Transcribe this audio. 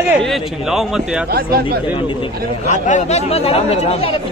ये चिल्लाओ मत यार, तुम लोग।